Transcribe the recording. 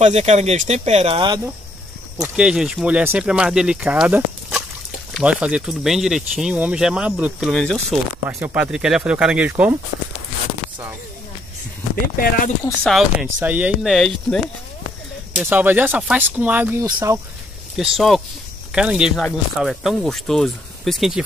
Fazer caranguejo temperado, porque, gente, mulher sempre é mais delicada. Gosta de fazer tudo bem direitinho. O homem já é mais bruto, pelo menos eu sou. Mas tem o Patrick ali a fazer o caranguejo como? Com sal. Temperado com sal, gente. Isso aí é inédito, né? O pessoal vai dizer, ah, só faz com água e o sal. Pessoal, caranguejo na água e no sal é tão gostoso. Por isso que a gente